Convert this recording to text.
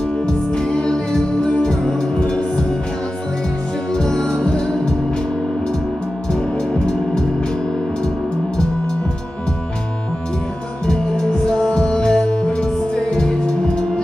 Scanning the room for some consolation, lover. Yeah, the pictures all at the stage.